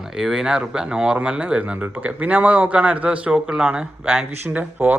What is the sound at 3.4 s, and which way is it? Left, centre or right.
Speech, centre.